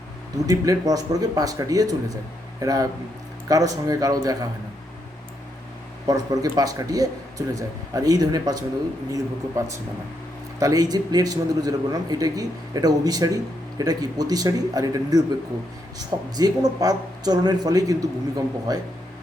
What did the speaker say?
দুটি প্লেট পরস্পরকে পাশ কাটিয়ে চলে যায়, এরা কারোর সঙ্গে কারো দেখা হয় না, পরস্পরকে পাশ কাটিয়ে চলে যায়। আর এই ধরনের পাত সীমান্ত নিরপেক্ষ পাত সীমানা। তাহলে এই যে প্লেট সীমান্তগুলো যেটা বললাম, এটা কি? এটা অভিসারী, এটা কি প্রতিসারী, আর এটা নিরপেক্ষ। সব যে কোনো পাত চলনের ফলেই কিন্তু ভূমিকম্প হয়।